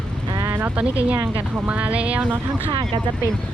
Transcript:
เนาะตอนนี้ก็ย่างกันเข้ามาแล้วเนาะทางข้างก็จะเป็น